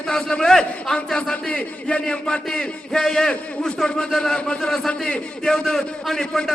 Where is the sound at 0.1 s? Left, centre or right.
Left.